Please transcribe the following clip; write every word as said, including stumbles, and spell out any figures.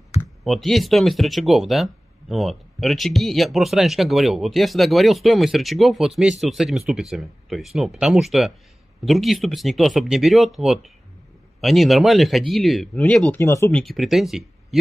Вот есть стоимость рычагов, да? Вот. Рычаги, я просто раньше как говорил, вот я всегда говорил стоимость рычагов вот вместе вот с этими ступицами. То есть, ну, потому что другие ступицы никто особо не берет, вот. Они нормально ходили, ну, не было к ним особо никаких претензий.